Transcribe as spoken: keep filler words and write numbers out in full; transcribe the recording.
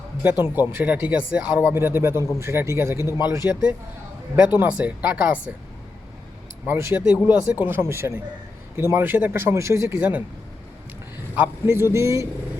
বেতন কম, সেটা ঠিক আছে। আরব আমিরাতে বেতন কম, সেটা ঠিক আছে। কিন্তু মালয়েশিয়াতে বেতন আছে, টাকা আছে, মালয়েশিয়াতে এগুলো আছে, কোনো সমস্যা নেই। কিন্তু মালয়েশিয়াতে একটা সমস্যা হয়েছে কি জানেন? আপনি যদি